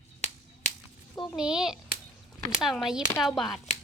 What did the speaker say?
ลูกนี้ผมสั่งมา29 บาท